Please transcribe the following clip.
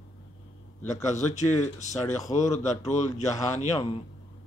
لکه زه چې سړیخور د ټول جهان یم.